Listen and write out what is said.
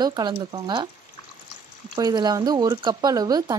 கலந்துக்கோங்க. இப்போ இதில் வந்து 1 கப் அளவு